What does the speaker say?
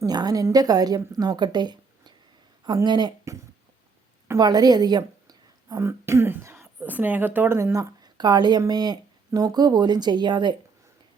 ഞാൻ എന്റെ കാര്യം നോക്കട്ടെ. അങ്ങനെ വളരെയധികം സ്നേഹത്തോടെ നിന്ന കാളിയമ്മയെ നോക്കുക പോലും ചെയ്യാതെ.